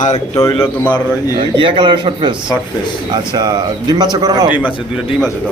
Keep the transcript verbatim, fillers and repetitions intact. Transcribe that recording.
আর একটা হইলো তোমার গিয়া কালারের short face. Short face. আচ্ছা, ডিম বাচ্চা করানো? ডিম আছে, দুইটা ডিম আছে।